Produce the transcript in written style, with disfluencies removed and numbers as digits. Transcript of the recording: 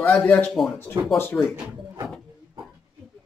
Add the exponents, 2 plus 3.